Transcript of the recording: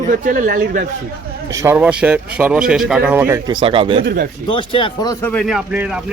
হচ্ছে লালির ব্যবসী। সর্বশেষ কাকা আমাকে একটু চাকাবে। মধুর ব্যবসী। 10 টাকা খরচ হবে না আপনার।